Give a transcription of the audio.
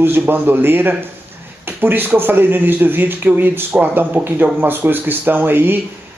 De bandoleira. Por isso que eu falei no início do vídeo que eu ia discordar um pouquinho de algumas coisas que estão aí.